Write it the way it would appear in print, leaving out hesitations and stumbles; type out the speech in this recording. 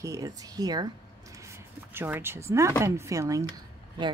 He is here. George has not been feeling very